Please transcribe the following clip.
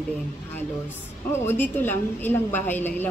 Din, halos. Oo, dito lang, ilang bahay lang, ilang